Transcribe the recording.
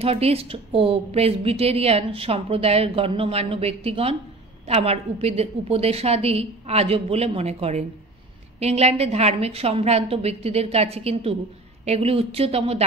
Methodist ও Presbyterian সম্প্রদায়ের গণ্যমান্য ব্যক্তিগণ আমার উপদেশাদি আজব বলে মনে করেন। ইংল্যান্ডে ধার্মিক সম্ভ্রান্ত ব্যক্তিদের কাছে কিন্তু এগুলি উচ্চতম।